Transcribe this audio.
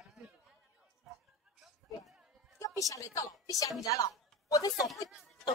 要别下来到了，别下你来了，我的手会。